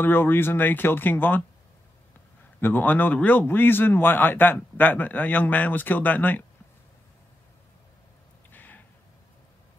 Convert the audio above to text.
The real reason they killed King Von? I know the real reason why that young man was killed that night?